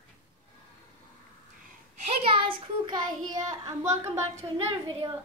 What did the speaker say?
Hey guys, Cool Kai here, and welcome back to another video.